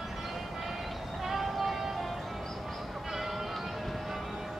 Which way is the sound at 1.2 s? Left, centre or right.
Centre.